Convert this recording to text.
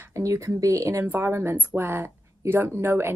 And you can be in environments where you don't know